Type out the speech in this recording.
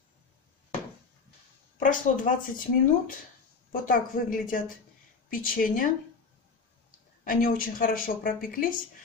Прошло 20 минут. Вот так выглядят печенья. Они очень хорошо пропеклись.